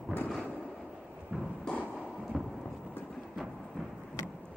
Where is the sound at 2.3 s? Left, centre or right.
Centre.